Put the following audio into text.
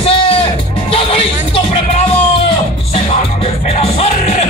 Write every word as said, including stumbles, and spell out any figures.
Todo listo, preparado. Se van a despedazar.